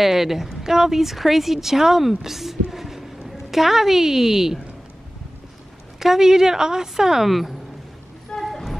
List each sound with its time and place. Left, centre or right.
0.0 s a woman's voice: centre
5.9 s a woman's voice: centre
7.2 s a woman's voice: centre
8.3 s a sound: left